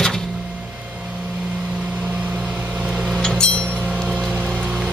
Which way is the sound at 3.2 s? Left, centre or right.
Centre.